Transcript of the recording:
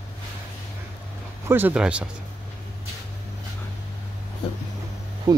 Where's the drive shaft? Who